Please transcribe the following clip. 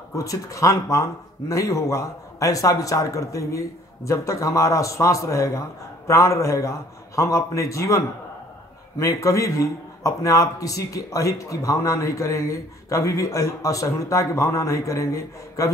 कुत्सित खान पान नहीं होगा। ऐसा विचार करते हुए जब तक हमारा श्वास रहेगा, प्राण रहेगा, हम अपने जीवन में कभी भी अपने आप किसी के अहित की भावना नहीं करेंगे, कभी भी असहिष्णुता की भावना नहीं करेंगे, कभी।